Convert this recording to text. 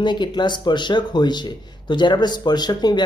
કેટલા સ્પર્શક હોય છે? તો જ્યારે આપણે સ્પર્શકની